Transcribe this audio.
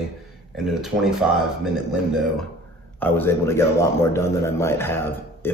And in a 25-minute window, I was able to get a lot more done than I might have.